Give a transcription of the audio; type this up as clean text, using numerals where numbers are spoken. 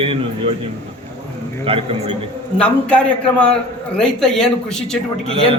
ಏನೇನು ಯೋಜನೆ ಕಾರ್ಯಕ್ರಮಗಳಿದೆ? ನಮ್ಮ ಕಾರ್ಯಕ್ರಮ ರೈತ ಏನು ಕೃಷಿ ಚಟುವಟಿಕೆ ಏನು.